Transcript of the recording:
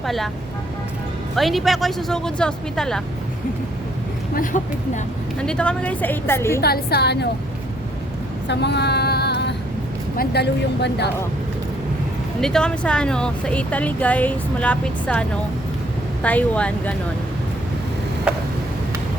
Pala. O, hindi pa ako isusugod sa ospital ah. Malapit na. Nandito kami guys sa Italy. Hospital sa ano, sa mga Mandaluyong banda. Oo. Nandito kami sa ano, sa Italy guys, malapit sa ano, Taiwan, ganon.